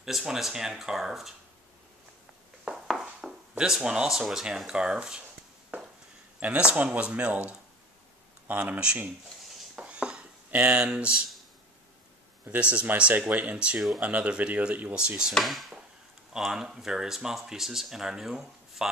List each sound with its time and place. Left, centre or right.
0.0 s speech: centre
2.6 s a sound: centre
3.5 s speech: centre
4.2 s speech: centre
5.7 s a sound: right
6.6 s speech: right
8.7 s speech: right
9.8 s a sound: centre
10.5 s speech: right
12.4 s speech: right
15.0 s speech: centre
15.3 s speech: centre
16.3 s speech: centre